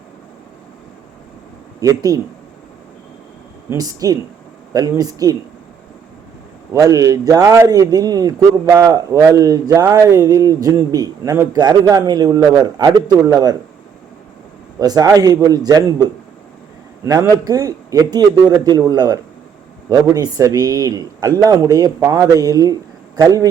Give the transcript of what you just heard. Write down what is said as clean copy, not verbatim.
யத்தீம், மிஸ்கின், வல் மிஸ்கின், வல் ஜாரிதில் குர்பா வல் ஜாரிதில் ஜுன்பி, நமக்கு அருகாமையில் உள்ளவர், அடுத்து உள்ளவர். வசாஹிபுல் ஜன்பு, நமக்கு எட்டிய தூரத்தில் உள்ளவர். வபுனி சபீல், அல்லாஹ்வுடைய பாதையில் கல்வி.